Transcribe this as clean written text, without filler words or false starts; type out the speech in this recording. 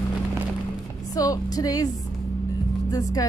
So today's, this guy.